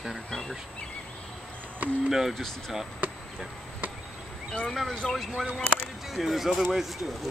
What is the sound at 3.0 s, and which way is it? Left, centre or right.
Chop, right.